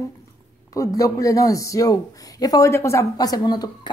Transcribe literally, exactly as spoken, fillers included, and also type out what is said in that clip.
Pou dlo koule nan zye w. E fò w rete konsa pou pase moun nan tout.